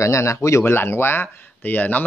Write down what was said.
Cả nhà nè, ví dụ mình lạnh quá thì nó.